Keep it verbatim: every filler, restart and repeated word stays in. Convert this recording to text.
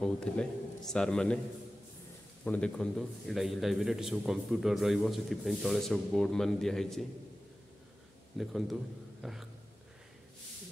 କହୁଥିଲେ ସାର୍ମାନେ। ଆପଣ ଦେଖନ୍ତୁ, ଏଇଟା ଇ ଲାଇବ୍ରେରୀ। ଏଠି ସବୁ କମ୍ପ୍ୟୁଟର ରହିବ, ସେଥିପାଇଁ ତଳେ ସବୁ ବୋର୍ଡ଼ ମାନେ ଦିଆହେଇଛି। ଦେଖନ୍ତୁ।